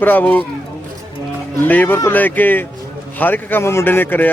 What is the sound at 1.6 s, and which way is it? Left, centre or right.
Speech, left.